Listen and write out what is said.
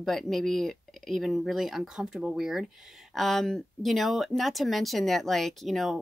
but maybe even really uncomfortable weird. You know, not to mention that, like, you know,